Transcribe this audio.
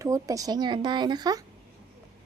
ทูธเปิดใช้งานได้นะคะ